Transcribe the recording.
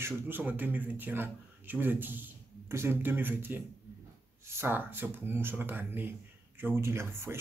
Choses. Nous sommes en 2021. Je vous ai dit que c'est 2021. Ça, c'est pour nous, c'est notre année. Je vais vous dire les vraies.